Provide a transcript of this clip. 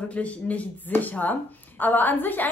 Wirklich nicht sicher. Aber an sich